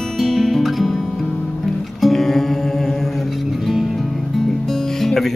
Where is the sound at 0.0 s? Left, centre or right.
Centre.